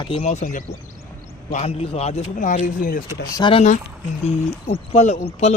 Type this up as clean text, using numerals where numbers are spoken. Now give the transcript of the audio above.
నాకు ఏం అవసరం చెప్పు. వాని రీల్స్ వాడు చేసుకుంటా, నా రీల్స్ నేను చేసుకుంటా. సరేనా? ఉప్పల్.